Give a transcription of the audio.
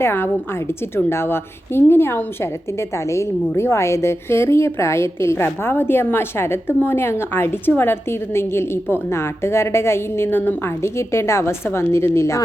ആവും അടിച്ചിട്ടുണ്ടാവുക. ഇങ്ങനെയാവും ശരത്തിന്റെ തലയിൽ മുറിവായത്. ചെറിയ പ്രായത്തിൽ പ്രഭാവതി അമ്മ ശരത് മോനെ അങ്ങ് അടിച്ചു വളർത്തിയിരുന്നെങ്കിൽ ഇപ്പോൾ നാട്ടുകാരുടെ കയ്യിൽ നിന്നൊന്നും അടി കിട്ടേണ്ട അവസ്ഥ വന്നിരുന്നില്ല.